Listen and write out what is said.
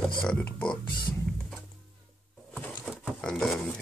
Side of the box. And then